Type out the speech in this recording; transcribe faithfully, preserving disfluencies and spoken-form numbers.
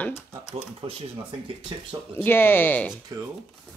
That button pushes and I think it tips up the tipper, Yeah. which is cool.